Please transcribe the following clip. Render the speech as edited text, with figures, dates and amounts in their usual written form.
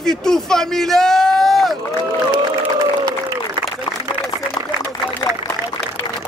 Tu família! Vocês merecendo, meus aliados.